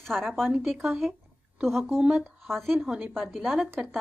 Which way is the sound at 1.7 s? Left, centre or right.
Centre.